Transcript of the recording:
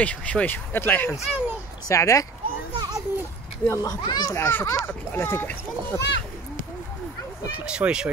شوي شوي شوي، اطلع يا حمزة، ساعدك؟ يلا اطلع مثل عاش، اطلع اطلع، لا تقعد، اطلع اطلع شوي شوي.